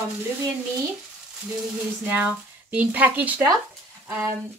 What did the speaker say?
Louie and me. Louie is now being packaged up.